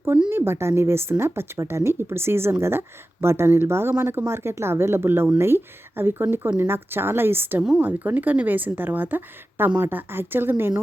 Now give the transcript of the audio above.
కొన్ని బఠానీ వేస్తున్నా, పచ్చి బఠానీ. ఇప్పుడు సీజన్ కదా, బఠానీలు బాగా మనకు మార్కెట్లో అవైలబుల్లో ఉన్నాయి. అవి కొన్ని కొన్ని నాకు చాలా ఇష్టము. అవి కొన్ని కొన్ని వేసిన తర్వాత టమాటా, యాక్చువల్గా నేను